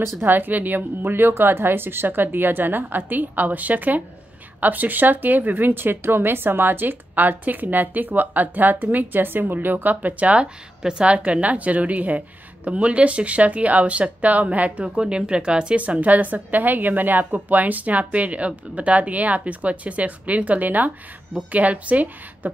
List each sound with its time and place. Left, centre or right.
0.2 s speech: right